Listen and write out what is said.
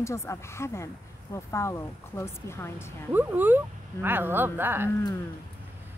Angels of heaven will follow close behind him. Woo woo. I love that.